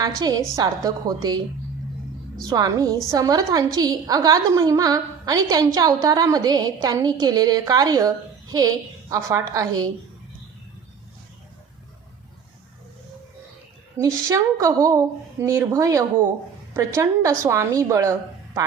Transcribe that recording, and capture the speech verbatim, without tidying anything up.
सार्थक होते. स्वामी समर्थांची अगाध महिमा आणि त्यांच्या अवतारामध्ये त्यांनी केलेले कार्य हे अफाट आहे. निशंक हो, निर्भय हो, प्रचंड स्वामी बळ.